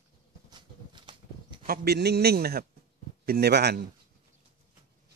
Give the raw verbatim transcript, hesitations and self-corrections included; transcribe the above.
ฮอปบินนิ่งๆนะครับ บินในบ้าน